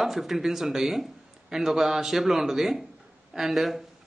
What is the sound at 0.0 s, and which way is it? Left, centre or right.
A man's voice, centre.